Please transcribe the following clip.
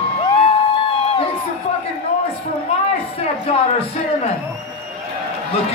Make some fucking noise for my stepdaughter, Cinnamon. Look.